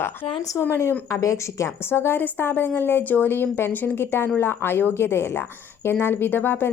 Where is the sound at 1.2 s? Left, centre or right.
Left.